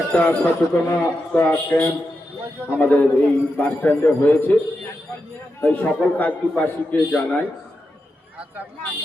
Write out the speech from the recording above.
একটা সচেতনতা ক্যাম্প আমাদের এই বাস স্ট্যান্ডে হয়েছে, তাই সকল কাকদ্বীপবাসীকে জানাই।